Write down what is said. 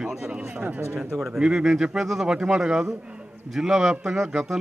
మీరు నేను చెప్పేది వట్టి మాట కాదు. జిల్లా వ్యాప్తంగా గతంలో.